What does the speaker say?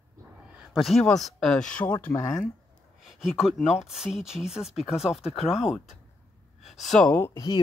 But he was a short man. He could not see Jesus because of the crowd. So he